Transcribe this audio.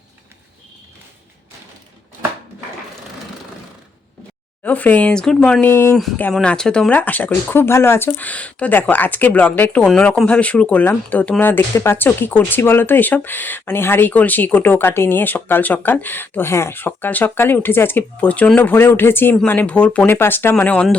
Hello friends, good morning. কেমন আছো তোমরা? আশা করি খুব ভালো আছো। তো দেখো, আজকে ব্লগটা একটু অন্যরকমভাবে শুরু করলাম। তো তোমরা দেখতে পাচ্ছ কি করছি বলো তো? এসব মানে হাঁড়ি কলসি কোটো কাটি নিয়ে সকাল সকাল। তো হ্যাঁ, সকাল সকালই উঠেছি আজকে, প্রচণ্ড ভোরে উঠেছি, মানে ভোর 4:45, মানে।